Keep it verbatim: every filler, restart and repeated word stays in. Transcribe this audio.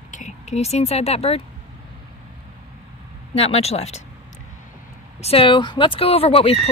Okay, can you see inside that bird? Not much left. So let's go over what we've pulled.